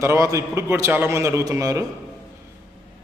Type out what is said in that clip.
తర్వాత ఇప్పుడు కూడా చాలామంది అడుగుతున్నారు.